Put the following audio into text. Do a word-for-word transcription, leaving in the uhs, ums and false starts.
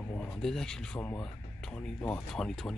This is actually from uh, twenty, oh, twenty twenty.